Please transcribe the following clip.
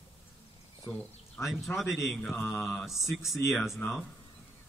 So I'm traveling 6 years now.